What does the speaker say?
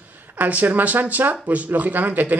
Al ser más ancha, pues lógicamente tenemos